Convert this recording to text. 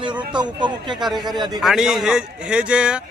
निवृत्त उपमुख्य कार्यकारी अधिकारी. आणि हे जे